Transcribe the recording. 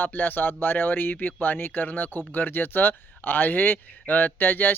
आपल्या सातबाऱ्यावर ई पीक पाहणी करणं खूप गरजेचं आहे. त्याच्या.